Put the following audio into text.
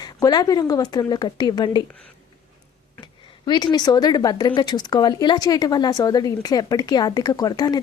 గులాబీ రంగు వస్త్రంలో కట్టి ఇవ్వండి. వీటిని సోదరుడు భద్రంగా చూసుకోవాలి. ఇలా చేయటం వల్ల ఆ సోదరుడు ఇంట్లో ఎప్పటికీ ఆర్థిక కొరత అనేది